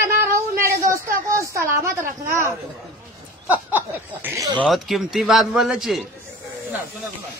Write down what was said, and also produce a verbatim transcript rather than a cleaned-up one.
ना रहूं, मेरे दोस्तों को सलामत रखना। बहुत कीमती बात बोले छी।